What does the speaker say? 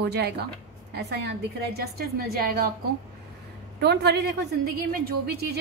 हो जाएगा, ऐसा यहाँ दिख रहा है। जस्टिस मिल जाएगा आपको, don't worry. देखो जिंदगी में जो भी चीजें।